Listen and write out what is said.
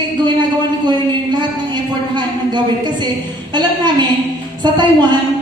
Ginagawa ni Kuya niyo yung lahat ng effort na kaya niyang gawin kasi alam namin, sa Taiwan,